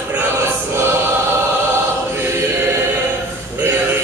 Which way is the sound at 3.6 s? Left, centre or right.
Right.